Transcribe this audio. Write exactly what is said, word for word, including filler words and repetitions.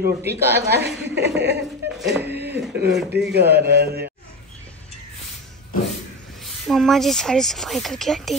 रोटी खा रहा है, रोटी खा रहा है। मम्मा जी सारी सफाई करके हटी।